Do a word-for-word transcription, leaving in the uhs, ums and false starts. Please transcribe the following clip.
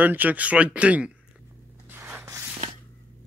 Handshake striking.